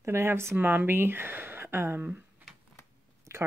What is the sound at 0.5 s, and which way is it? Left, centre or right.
Speech, right.